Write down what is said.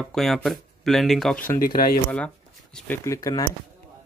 आपको यहाँ पर ब्लेंडिंग का ऑप्शन दिख रहा है, ये वाला, इस पर क्लिक करना है।